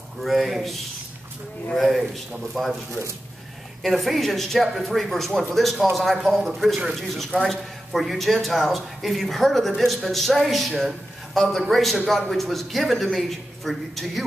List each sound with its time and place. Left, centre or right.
0.2 s a man's voice: centre
1.8 s a man's voice: centre
3.8 s a man's voice: centre